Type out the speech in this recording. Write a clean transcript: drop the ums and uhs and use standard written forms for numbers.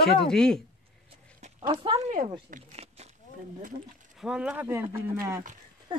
Kedi değil. Aslan mı ya bu şimdi? Ben ne bileyim. Vallahi ben bilmem.